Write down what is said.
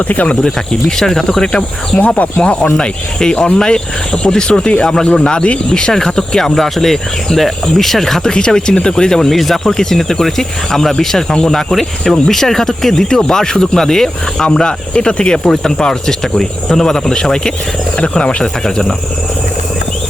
থেকে আমরা দূরে থাকি। বিশ্বাসঘাতকের একটা মহাপাপ, মহা অন্যায়। এই অন্যায় প্রতিশ্রুতি আমরাগুলো না দিই, বিশ্বাসঘাতককে আমরা আসলে বিশ্বাসঘাতক হিসাবে চিহ্নিত করি, যেমন মীর জাফরকে চিহ্নিত করেছি, আমরা বিশ্বাস ভঙ্গ না করে এবং বিশ্বাসঘাতককে দ্বিতীয়বার সুযোগ না দিয়ে আমরা এটা থেকে পরিত্রাণ পাওয়ার চেষ্টা করি। ধন্যবাদ আপনাদের সবাইকে এতক্ষণ আমার সাথে থাকার জন্য।